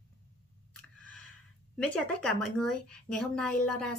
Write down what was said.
Mến chào tất cả mọi người. Ngày hôm nay Laura.